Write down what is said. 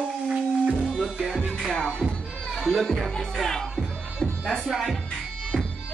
Look at me now. Look at me now. That's right.